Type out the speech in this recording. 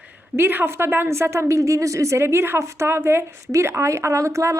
Bir hafta ben zaten bildiğiniz üzere bir hafta ve bir ay aralıklarla.